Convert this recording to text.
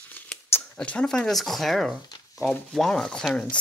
I'm trying to find this Claire or Walmart clearance.